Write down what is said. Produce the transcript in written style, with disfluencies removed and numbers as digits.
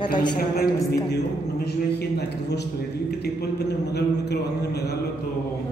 Κανονικά πάει με medium, νομίζω έχει ένα ακριβώς το ίδιο και το υπόλοιπο είναι μεγάλο μικρό. Αν είναι μεγάλο το.